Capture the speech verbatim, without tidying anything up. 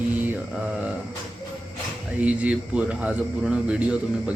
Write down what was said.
ही जी पूर हा जो पूर्ण व्हिडिओ तुम्ही बघ.